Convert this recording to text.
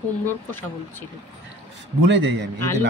কুমড়োর খোসা বলছিল। ভুলে যাই আমি। আলু।